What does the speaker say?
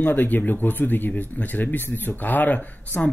མངའ་བདག་རྒྱལཔོ་ལས་འགོ་བཙུགས་ཏེ་གི་སྦེ་ང་བཅས་ར་མི་སེར་འདི་ཚུ་ག་ར་གསང་